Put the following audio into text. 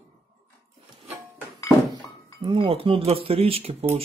Ну, окно для вторички получилось.